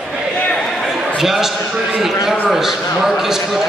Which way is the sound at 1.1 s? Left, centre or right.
Centre.